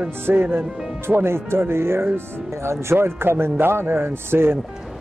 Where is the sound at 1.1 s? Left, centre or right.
Right.